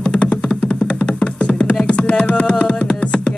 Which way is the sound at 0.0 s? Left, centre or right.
Left.